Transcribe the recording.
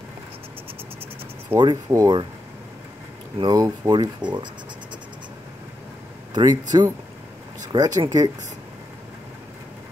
44. No 44. 3-2. Scratching kicks.